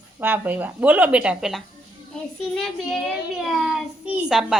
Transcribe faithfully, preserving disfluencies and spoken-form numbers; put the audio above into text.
વાહ ભાઈ વાહ. બોલો બેટા પેલા. એસી ને બે બ્યાસી. શાબાશ.